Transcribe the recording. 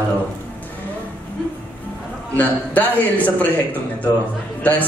Na dahil sa proyektong ito, dahil